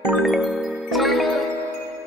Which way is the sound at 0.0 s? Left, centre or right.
Centre.